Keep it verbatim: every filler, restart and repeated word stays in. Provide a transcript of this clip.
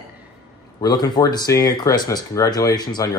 We're looking forward to seeing you at Christmas. Congratulations on your